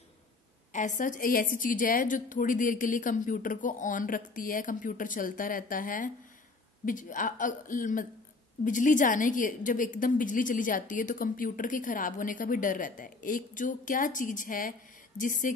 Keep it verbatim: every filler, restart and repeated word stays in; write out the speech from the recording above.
ऐसा ये ऐसी चीज़ है जो थोड़ी देर के लिए कंप्यूटर को ऑन रखती है, कंप्यूटर चलता रहता है। बिज, आ, आ, बिजली जाने की, जब एकदम बिजली चली जाती है तो कंप्यूटर के खराब होने का भी डर रहता है। एक जो क्या चीज़ है जिससे।